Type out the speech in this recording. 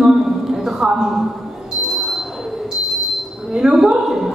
Это Ханжи. Время уборки.